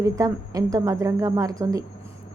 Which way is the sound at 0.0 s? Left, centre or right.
Centre.